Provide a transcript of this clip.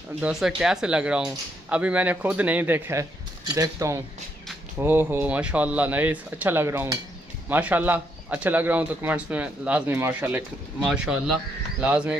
दोस्तों कैसे लग रहा हूँ, अभी मैंने खुद नहीं देखा है, देखता हूँ। हो माशाअल्लाह नाइस, अच्छा लग रहा हूँ माशाअल्लाह, अच्छा लग रहा हूँ तो कमेंट्स में लाजमी माशाअल्लाह माशाअल्लाह लाजमी।